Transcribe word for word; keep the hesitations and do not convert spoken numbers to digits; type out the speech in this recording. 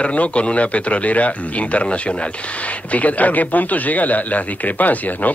Con una petrolera mm. internacional. Fíjate a qué punto llegan la, las discrepancias, ¿no?